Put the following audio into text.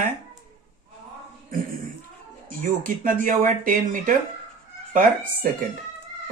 है, u कितना दिया हुआ है 10 मीटर पर सेकेंड।